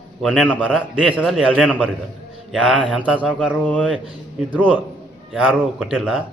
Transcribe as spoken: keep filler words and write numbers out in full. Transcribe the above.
ಒಂದನೇ ನಂಬರ, ದೇಶದಲ್ಲಿ ಎರಡನೇ ನಂಬರ್ ಇದು. ಯಾ ಎಂಥ ಸಾಹುಕಾರರು ಇದ್ದರೂ ಯಾರೂ ಕೊಟ್ಟಿಲ್ಲ.